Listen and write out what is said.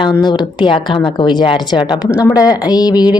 ഒന്ന് വൃത്തിയാക്കാമെന്നൊക്കെ വിചാരിച്ചു കേട്ടോ. അപ്പം നമ്മുടെ ഈ വീടിന്റെ